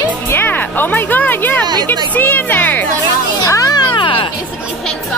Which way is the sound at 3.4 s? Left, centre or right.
Left.